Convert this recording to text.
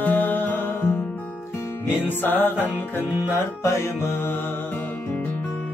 Мен саған кінә артпаймын.